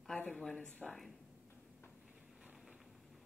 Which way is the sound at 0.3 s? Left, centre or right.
Centre.